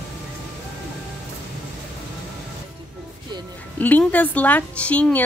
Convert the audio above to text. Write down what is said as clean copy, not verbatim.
Lindas latinhas.